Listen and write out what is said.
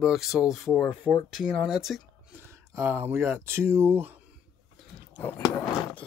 Book sold for 14 on Etsy. We got two. Oh, here, I'll put